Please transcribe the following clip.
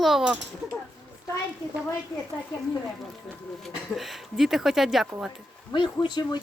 Слово. Встаньте, давайте так, як треба це зробимо. Діти хочуть дякувати. Ми хочемо.